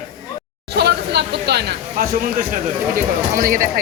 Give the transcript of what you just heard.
সবার কাছে লাভ করতে হয় না। 550 টাকা। ভিডিও করো, আমাদেরকে দেখাই।